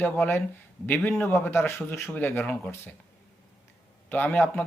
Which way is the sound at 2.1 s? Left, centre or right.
Left.